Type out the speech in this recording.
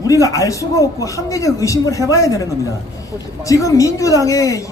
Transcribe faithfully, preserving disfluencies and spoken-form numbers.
우리가 알 수가 없고 합리적 의심을 해봐야 되는 겁니다. 지금 민주당의